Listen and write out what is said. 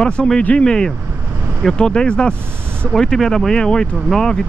Agora são meio-dia e meia. Eu tô desde as 8:30 da manhã, 8, 9,